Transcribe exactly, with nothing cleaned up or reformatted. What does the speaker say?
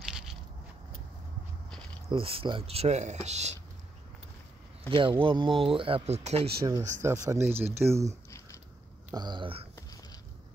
Looks like trash. I got one more application of stuff I need to do. Uh,